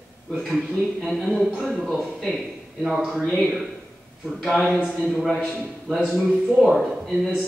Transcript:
With complete and unequivocal faith in our Creator for guidance and direction, let us move forward in this